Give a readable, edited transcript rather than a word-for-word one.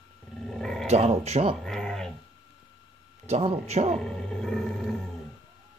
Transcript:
Donald Trump. Donald Trump.